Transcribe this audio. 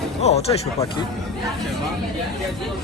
O, cześć, chłopaki.